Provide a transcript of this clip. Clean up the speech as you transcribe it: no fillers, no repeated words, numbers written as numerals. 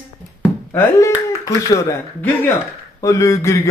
अरे खुश हो रहे हैं, गिर गया, अरे गिर गया।